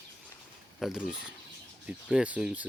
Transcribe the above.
Так, друзі, підписуємося.